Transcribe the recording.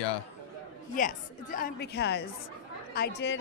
Yes, because I did.